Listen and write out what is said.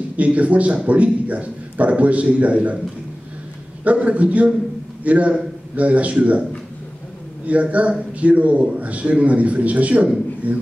Y en qué fuerzas políticas para poder seguir adelante. La otra cuestión era la de la ciudad. Y acá quiero hacer una diferenciación.